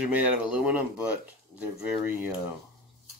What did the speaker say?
They're made out of aluminum, but they're very